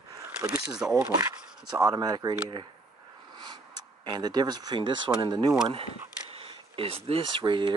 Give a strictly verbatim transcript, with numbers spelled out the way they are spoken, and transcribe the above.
But this is the old one. It's an automatic radiator. And the difference between this one and the new one is this radiator.